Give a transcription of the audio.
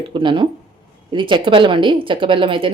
పెట్టుకున్నాను. ఇది చెక్క బెల్లం అండి. చెక్క బెల్లం అయితేనే.